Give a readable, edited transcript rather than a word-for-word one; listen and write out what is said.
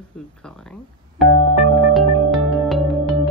Food coloring.